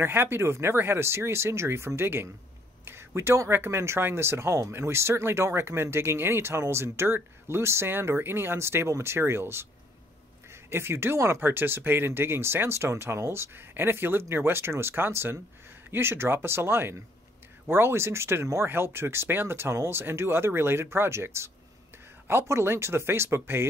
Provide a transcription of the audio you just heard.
Are happy to have never had a serious injury from digging. We don't recommend trying this at home, and we certainly don't recommend digging any tunnels in dirt, loose sand, or any unstable materials. If you do want to participate in digging sandstone tunnels, and if you live near western Wisconsin, you should drop us a line. We're always interested in more help to expand the tunnels and do other related projects. I'll put a link to the Facebook page.